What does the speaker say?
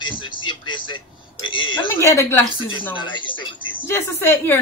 Same place, yeah, Let me get the glasses now. Like the 70s. Just to say here.